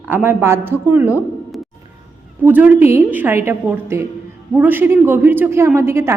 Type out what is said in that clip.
আমায় বাধ্য করলো পুজোর দিন শাড়িটা পরতে। বুড়ো সেদিন গভীর চোখে আমার দিকে।